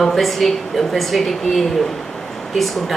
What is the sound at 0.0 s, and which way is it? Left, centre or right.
A woman's voice, centre.